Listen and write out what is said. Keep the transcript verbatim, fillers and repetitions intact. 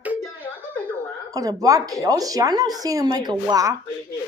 Hey, Daddy, I can make a rap. Oh, the Black Yoshi. I never seen him make a rap.